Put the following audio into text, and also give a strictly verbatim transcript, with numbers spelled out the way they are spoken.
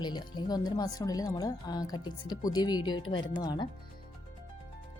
അല്ലെങ്കിൽ ഒന്നര മാസത്തിനുള്ളിൽ നമ്മൾ കട്ടിങ്സിന്റെ പുതിയ വീഡിയോ ആയിട്ട് വരുന്നതാണ്.